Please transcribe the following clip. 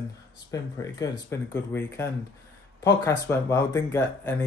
It's been pretty good. It's been a good weekend. Podcast went well. Didn't get any.